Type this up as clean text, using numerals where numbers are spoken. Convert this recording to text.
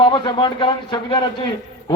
बाबासाहेब आंबेडकरांनी संविधानाची.